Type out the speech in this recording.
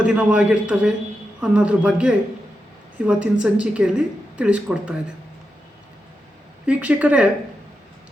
ದಿನವಾಗಿರ್ತವೆ ಅನ್ನೋದ್ರ ಬಗ್ಗೆ ಇವತ್ತಿನ ಸಂಚಿಕೆಯಲ್ಲಿ ತಿಳಿಸ್ಕೊಡ್ತಾ ಇದೆ. ವೀಕ್ಷಕರೇ.